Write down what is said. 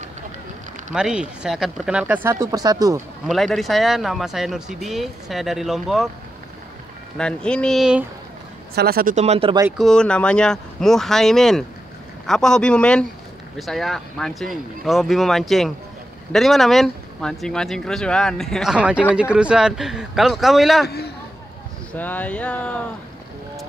Mari saya akan perkenalkan satu persatu. Mulai dari saya, nama saya Nursidi, saya dari Lombok. Dan ini salah satu teman terbaikku, namanya Muhaimin. Apa hobimu, Men? Saya mancing. Oh, hobimu mancing. Dari mana, Men? Mancing-mancing kerusuhan. Ah, mancing-mancing kerusuhan. Kalau kamu, Ila? Saya.